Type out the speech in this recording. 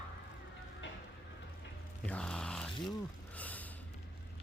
야, 이거.